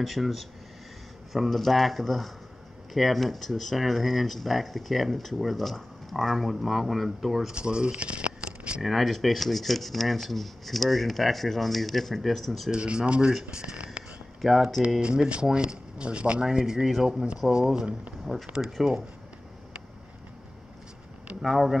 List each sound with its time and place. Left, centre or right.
0.0 s speech: centre
7.5 s speech: right
8.8 s speech: centre
12.7 s speech: right
14.4 s speech: centre
15.0 s speech: right
16.4 s speech: centre
18.3 s speech: centre
21.4 s speech: centre